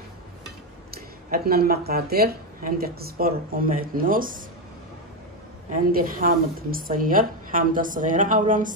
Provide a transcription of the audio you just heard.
عندنا المقادير، عندي قزبر ومعدنوس، عندي الحامض مصير، حامضه صغيرة اولا نص.